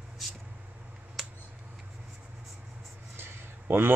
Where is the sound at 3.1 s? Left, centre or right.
Right.